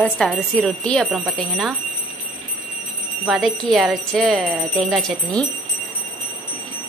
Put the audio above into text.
First அரிசி ரொட்டி, அப்புறம் பார்த்தீங்கன்னா வதக்கி அரைச்ச தேங்காய் சட்னி.